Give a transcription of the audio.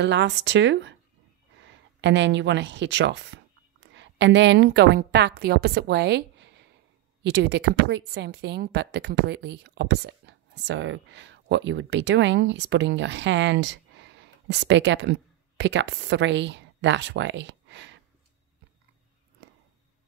The last two, and then you want to hitch off. And then going back the opposite way, you do the complete same thing, but the completely opposite. So what you would be doing is putting your hand in the spare gap and pick up three that way.